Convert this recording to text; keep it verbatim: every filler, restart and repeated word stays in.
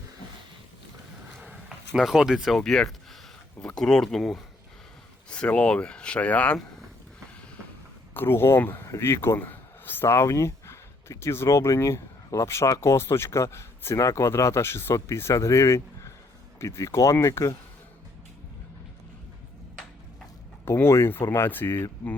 Знаходиться об'єкт в курортному селові Шаян. Кругом вікон ставні такі зроблені, лапша, косточка, ціна квадрата шістсот п'ятдесят гривень, підвіконники. По моїй інформації,